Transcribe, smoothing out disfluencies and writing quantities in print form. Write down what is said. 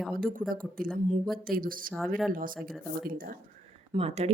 ಯಾವುದೂ ಕೂಡ ಕೊಟ್ಟಿಲ್ಲ. 35,000 ಲಾಸ್ ಆಗಿರೋದು ಅವರಿಂದ. ಮಾತಾಡಿ.